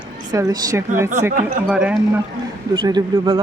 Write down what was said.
Селище як зветься Варенна. Дуже люблю.